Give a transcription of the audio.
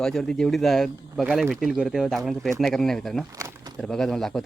गावाच्यावरती जेवढी बघायला भेटेल गुरं तेव्हा दाखवण्याचा प्रयत्न करणार आहे मित्रांनो. तर बघा, तुम्हाला दाखवतो.